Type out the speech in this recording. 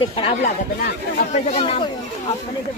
खराब लागत ना अपने से नाम अपने से।